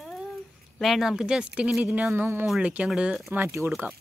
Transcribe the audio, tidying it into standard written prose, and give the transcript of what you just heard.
വേണ്ട, നമുക്ക് ജസ്റ്റ് ഇങ്ങനെ ഇതിനെ ഒന്ന് മുകളിലേക്ക് അങ്ങോട്ട് മാറ്റി കൊടുക്കാം.